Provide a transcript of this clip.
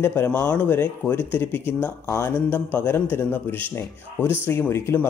പരമാണു വരെ കോരിത്തെരിപ്പിക്കുന്ന ആനന്ദം പകരം തരുന്ന പുരുഷനെ ഒരു സ്ത്രീയും ഒരിക്കലും.